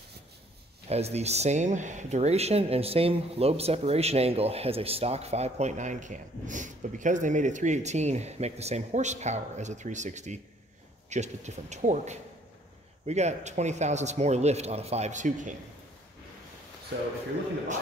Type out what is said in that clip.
Has the same duration and same lobe separation angle as a stock 5.9 cam. But because they made a 318 make the same horsepower as a 360, just with different torque, we got 20 thousandths more lift on a 5.2 cam. So if you're looking to buy